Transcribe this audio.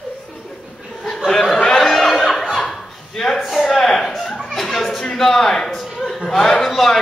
Get ready, get set, because tonight I would like